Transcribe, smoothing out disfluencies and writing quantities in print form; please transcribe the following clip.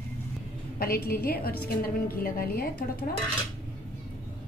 Plate ले लिए और इसके अंदर मैंने घी लगा लिया है थोड़ा थोड़ा।